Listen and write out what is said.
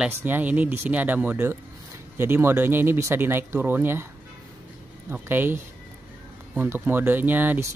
Flashnya ini di sini ada mode. Jadi modenya ini bisa dinaik turun ya. Oke. Untuk modenya di